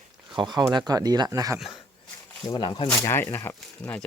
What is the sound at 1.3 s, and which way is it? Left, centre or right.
Speech, right.